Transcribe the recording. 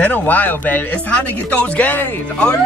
Been a while, baby. It's time to get those gains. Are you